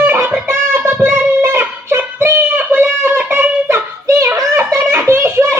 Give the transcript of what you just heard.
Pratap Purandar Kshatriya कुलावतंस सिंहासनाधीश्वर.